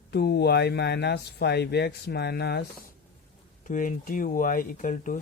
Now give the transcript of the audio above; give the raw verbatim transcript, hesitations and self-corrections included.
Two y minus five x minus twenty y equal to.